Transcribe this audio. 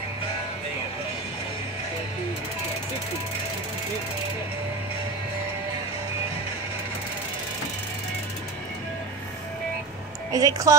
Is it close?